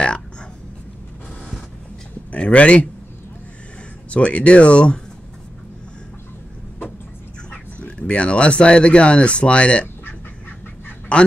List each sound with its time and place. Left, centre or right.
2.3 s speech: left
4.1 s speech: left
7.8 s speech: left
11.1 s a man's voice: left